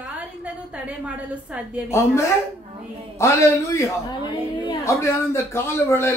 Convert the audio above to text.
ಯಾರಿಂದಲೂ ತಡೆ ಮಾಡಲು ಸಾಧ್ಯವಿಲ್ಲ. ஆமென். ஹல்லேலூயா. அப்படியான இந்த கால வேளையில.